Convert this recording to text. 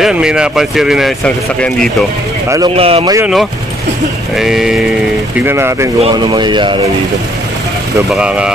Ayan, may napansin rin na isang sasakyan dito. Along Mayon, no? Eh, tignan natin kung ano mangyayari dito. So baka nga.